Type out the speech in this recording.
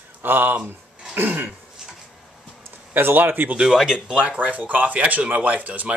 As a lot of people do, I get Black Rifle coffee. Actually, my wife does. My